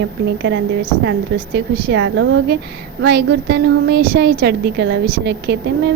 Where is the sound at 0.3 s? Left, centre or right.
Right.